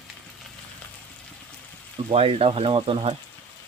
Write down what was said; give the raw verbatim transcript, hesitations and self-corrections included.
বয়েলটা ভালো মতন হয়।